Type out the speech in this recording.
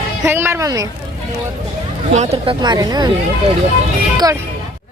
ಹೆಂಗೆ ಮಾರ್ ಮಮ್ಮಿ? 30 ರೂಪಾಯಿಗೆ ಮಾರೇನ? ಕೊಡು.